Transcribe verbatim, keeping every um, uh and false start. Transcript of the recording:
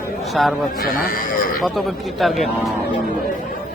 সার বাচ্চা না? কত বিক্রি টার্গেট?